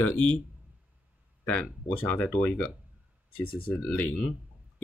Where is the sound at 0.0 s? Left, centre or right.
Left.